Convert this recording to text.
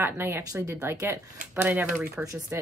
And I actually did like it, but I never repurchased it.